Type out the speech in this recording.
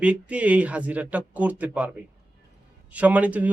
ব্যক্তি এই হাজিরাটা করতে পারবে। সম্মানিত।